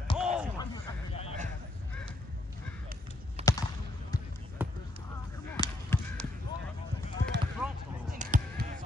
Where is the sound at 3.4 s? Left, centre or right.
Right.